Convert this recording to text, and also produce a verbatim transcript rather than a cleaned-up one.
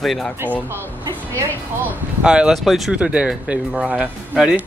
Not cold. It's cold. It's very cold. All right, let's play truth or dare, baby Mariah. Ready?